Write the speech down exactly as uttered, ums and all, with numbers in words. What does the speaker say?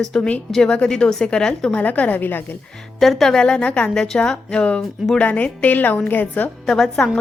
तुम्ही जेव्हा कधी डोसे कराल तुम्हाला करावी लागेल. तर तव्याला ना कांद्याच्या बुडाने तेल लावून घ्यायचं. तवा चांगला.